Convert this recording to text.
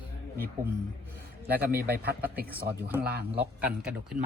มีปุ่ม แล้วก็มีใบพัดพลาสติกสอดอยู่ข้างล่าง ล็อกกันกระดกขึ้นมา